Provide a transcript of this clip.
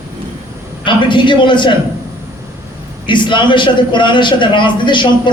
আপনি ঠিকই বলেছেন, ইসলামের সাথে কোরআনের সাথে রাজনীতির সম্পর্ক।